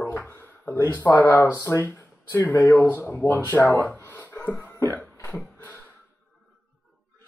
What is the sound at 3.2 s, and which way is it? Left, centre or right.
Speech, left.